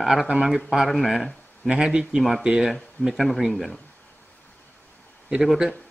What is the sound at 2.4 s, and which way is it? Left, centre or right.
Speech, centre.